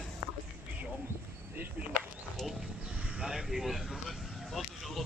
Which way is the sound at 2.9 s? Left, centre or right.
Right.